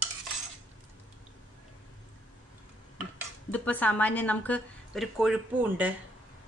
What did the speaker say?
ഇതിപ്പോൾ സാമാന്യം നമുക്ക് ഒരു കൊഴുപ്പും ഉണ്ട്.